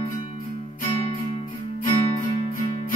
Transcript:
(no speech)